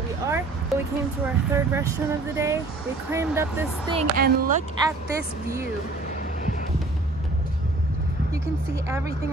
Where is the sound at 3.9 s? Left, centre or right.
Right.